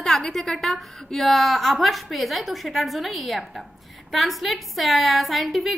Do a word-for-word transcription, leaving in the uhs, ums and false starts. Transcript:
আগে থেকে একটা আভাস পেয়ে যায়, তো সেটার জন্যই এই অ্যাপটা। Translate scientific.